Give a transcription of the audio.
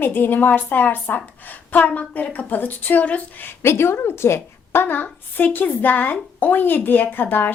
Varsayarsak parmakları kapalı tutuyoruz ve diyorum ki bana 8'den 17'ye kadar.